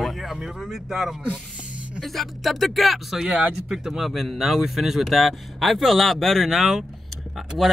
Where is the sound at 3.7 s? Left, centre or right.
Centre.